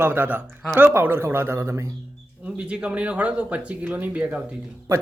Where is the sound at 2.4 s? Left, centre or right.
Centre.